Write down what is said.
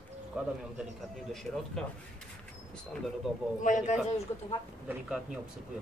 Wkładam ją delikatnie do środka i standardowo Moja ganja już gotowa? Delikatnie obsypuję.